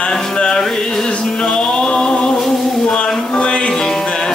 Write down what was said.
And there is no one waiting there.